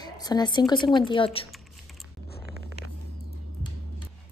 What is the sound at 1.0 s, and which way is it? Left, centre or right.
Speech, centre.